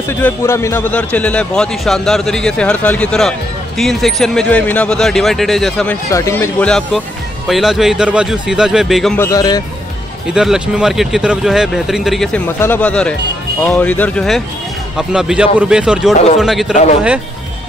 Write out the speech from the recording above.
से जो है पूरा मीना बाज़ार चले है बहुत ही शानदार तरीके से। हर साल की तरह 3 सेक्शन में जो है मीना बाज़ार डिवाइडेड है, जैसा मैं स्टार्टिंग में बोला आपको। पहला जो है इधर बाजू सीधा जो है बेगम बाज़ार है, इधर लक्ष्मी मार्केट की तरफ जो है बेहतरीन तरीके से मसाला बाज़ार है, और इधर जो है अपना बीजापुर बेस और जोड़ बसवन्ना की तरफ जो है।